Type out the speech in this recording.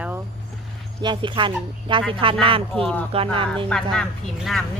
ยายสิคั้นน้ำถิ่มก่อนน้ำหนึ่ง ปั้น จ้ะ น้ำถิ่มน้ำหน